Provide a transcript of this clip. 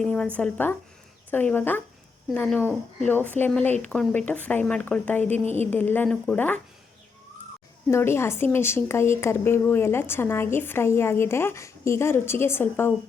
ಒಂದು ಸ್ವಲ್ಪ. ಸೊ ಇವಾಗ ನಾನು ಲೋ ಫ್ಲೇಮಲ್ಲೇ ಇಟ್ಕೊಂಡ್ಬಿಟ್ಟು ಫ್ರೈ ಮಾಡ್ಕೊಳ್ತಾ ಇದ್ದೀನಿ ಇದೆಲ್ಲನೂ ಕೂಡ. ನೋಡಿ, ಹಸಿಮೆಣ್ಸಿನ್ಕಾಯಿ, ಕರಿಬೇವು ಎಲ್ಲ ಚೆನ್ನಾಗಿ ಫ್ರೈ ಆಗಿದೆ. ಈಗ ರುಚಿಗೆ ಸ್ವಲ್ಪ ಉಪ್ಪು.